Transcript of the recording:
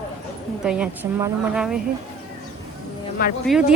તો અહીંયા જમવાનું બનાવે છે. મારે પિયુ.